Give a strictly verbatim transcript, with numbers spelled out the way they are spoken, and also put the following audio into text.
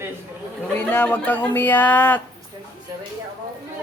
Rowena, huwag kang umiyak.